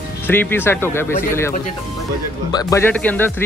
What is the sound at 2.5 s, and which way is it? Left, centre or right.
Speech, centre.